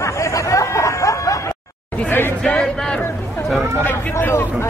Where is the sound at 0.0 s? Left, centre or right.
Left.